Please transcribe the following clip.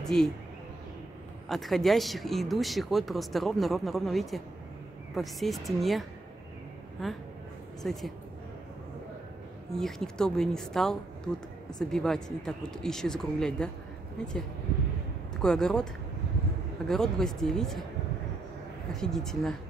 Отходящих и идущих вот просто ровно, ровно, ровно, видите, по всей стене. А? Кстати, их никто бы не стал тут забивать и так вот еще закруглять, да? Видите? Такой огород. Огород гвоздей, видите? Офигительно.